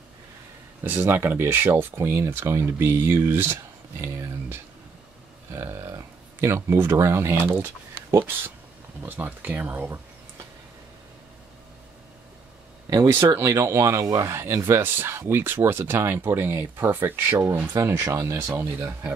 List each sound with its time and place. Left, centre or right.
0.8 s speech: right
5.5 s speech: right
12.9 s speech: right
13.6 s speech: right
14.2 s speech: right
17.8 s speech: right
18.1 s speech: right
18.4 s speech: right